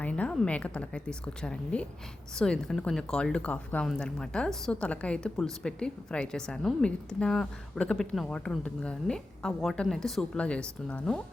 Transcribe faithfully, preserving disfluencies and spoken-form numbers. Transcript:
ఆయన మేక తలకాయ తీసుకొచ్చారండి. సో ఎందుకంటే కొంచెం కోల్డ్ కాఫ్గా ఉందనమాట. సో తలకాయ అయితే పులుసు పెట్టి ఫ్రై చేశాను. మిగతా ఉడకబెట్టిన వాటర్ ఉంటుంది కదండి, ఆ వాటర్ని అయితే సూప్లా చేస్తున్నాను.